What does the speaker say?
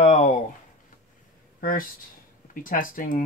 So, first, be testing